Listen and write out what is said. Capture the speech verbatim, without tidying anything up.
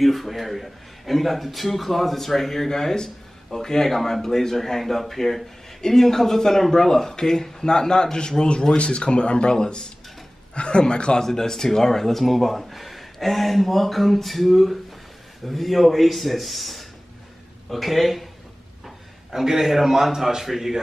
Beautiful area. And we got the two closets right here, guys. Okay, I got my blazer hanged up here. It even comes with an umbrella, okay? Not, not just Rolls Royces come with umbrellas. My closet does too. All right, let's move on. And welcome to the Oasis. Okay? I'm gonna hit a montage for you guys.